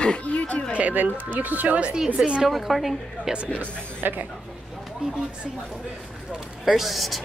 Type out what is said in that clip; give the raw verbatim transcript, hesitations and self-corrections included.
You do it. Okay, then you can show us the Is it still recording? Yes, it is. Okay. Be the example. First,